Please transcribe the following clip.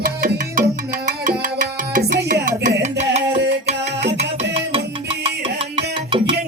உன்னாடவாய். செய்ய வேந்தருக்காகவே முன்பிறந்த.